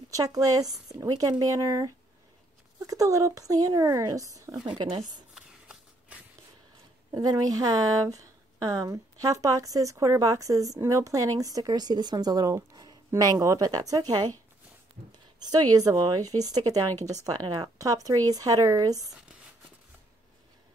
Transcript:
Checklists, weekend banner. Look at the little planners. Oh my goodness. Then we have half boxes, quarter boxes, meal planning stickers. See, this one's a little mangled, but that's okay. Still usable. If you stick it down, you can just flatten it out. Top threes, headers.